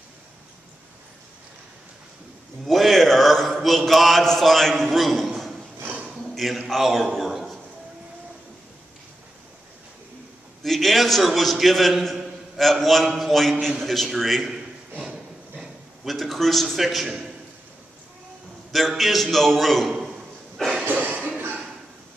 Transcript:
Where will God find room in our world? The answer was given at one point in history with the crucifixion. There is no room.